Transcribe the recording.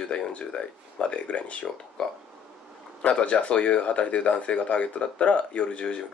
代40代までぐらいにしようとか、あとはじゃあそういう働いてる男性がターゲットだったら夜10時。